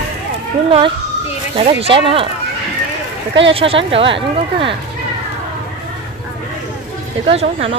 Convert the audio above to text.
Đúng rồi. Là có chị sẽ nó. Rồi có cho sáng rồi à, không có cái à. Thì có sống thảm.